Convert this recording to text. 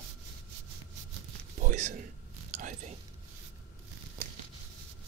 Poison ivy.